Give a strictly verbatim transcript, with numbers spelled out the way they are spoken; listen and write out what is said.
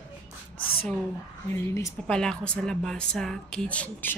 So, nilinis pa pala ako sa labas sa kitchen.